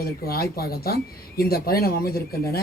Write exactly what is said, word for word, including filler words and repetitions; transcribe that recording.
வாய்ப்பாகத்தான் இந்த பயணம் அமைந்திருக்கின்றன.